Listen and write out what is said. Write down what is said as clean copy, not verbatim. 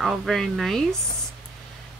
All very nice.